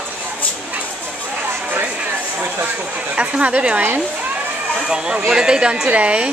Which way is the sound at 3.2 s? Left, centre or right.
Right.